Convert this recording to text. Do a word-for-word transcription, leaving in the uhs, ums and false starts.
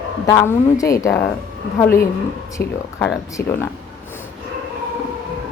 দাম অনুযায়ী এটা ভালোই ছিল, খারাপ ছিল না।